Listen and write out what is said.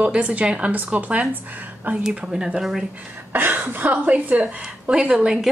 Lesley Jane underscore plans. Oh, you probably know that already. I'll leave the link.